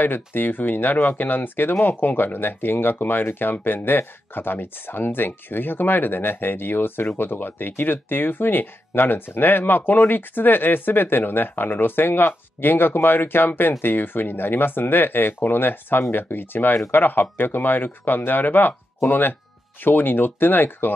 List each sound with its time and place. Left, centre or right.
0.0 s speech: left
1.7 s speech: left